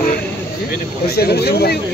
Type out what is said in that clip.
Es el.